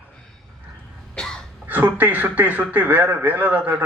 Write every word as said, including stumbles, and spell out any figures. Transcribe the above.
சுற்றி சுற்றி சுற்றி வேற வேலை தான்.